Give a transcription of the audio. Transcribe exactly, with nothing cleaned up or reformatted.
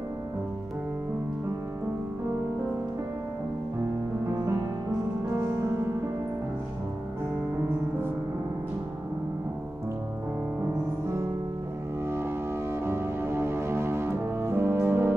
(no speech)